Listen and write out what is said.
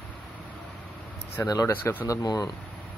চেনেলৰ ডেছক্ৰিপশ্যনত মোৰ।